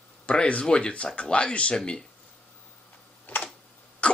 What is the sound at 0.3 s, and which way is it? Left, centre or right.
Speech, left.